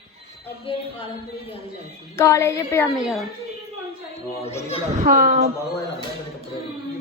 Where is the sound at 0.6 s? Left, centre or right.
Centre.